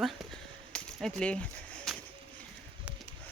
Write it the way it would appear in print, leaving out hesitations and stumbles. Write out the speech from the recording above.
એટલે.